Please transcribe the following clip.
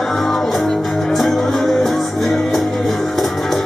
To his knees.